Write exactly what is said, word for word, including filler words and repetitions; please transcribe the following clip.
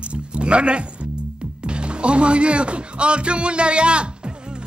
Bunlar ne? Aman ya, altın bunlar ya.